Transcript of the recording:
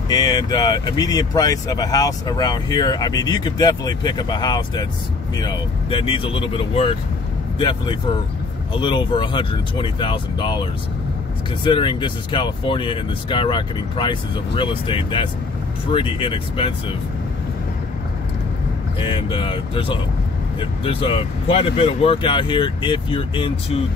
And a median price of a house around here, I mean, you could definitely pick up a house that's, you know, that needs a little bit of work, definitely for a little over $120,000. Considering this is California and the skyrocketing prices of real estate, that's pretty inexpensive. And there's a quite a bit of work out here if you're into